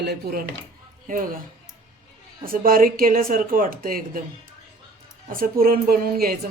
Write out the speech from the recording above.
पुरण हे बघा, असं बारीक केल्यासारखं वाटतं एकदम. असं पुरण बनवून घ्यायचं.